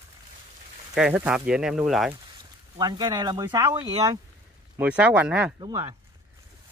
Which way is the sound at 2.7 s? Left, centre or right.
Centre.